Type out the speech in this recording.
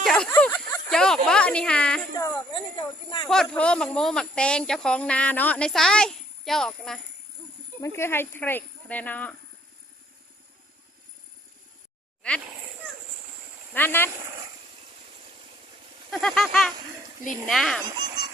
จอกบ่อันนี้ฮะ จอกแล้วนี่จอกกินน้ำ โพดโพหมักโมหมักแตงเจ้าของนาเนาะในซ้ายจอกนะ มันคือไฮเทคแน่เนาะ นัด นัดนัด ลิ้นน้ำ